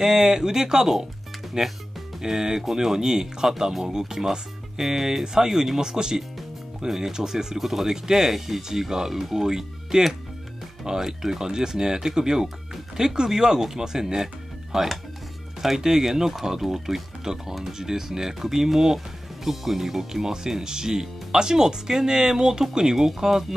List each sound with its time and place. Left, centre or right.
0.0 s speech: centre